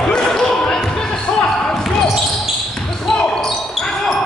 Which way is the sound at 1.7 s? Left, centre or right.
Centre.